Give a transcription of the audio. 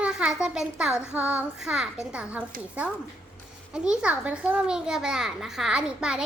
นะคะจะเป็นเต่าทองค่ะ เป็นเต่าทองสีส้ม อันที่สองเป็นเครื่องบินกระดาษนะคะ อันนี้ปาได้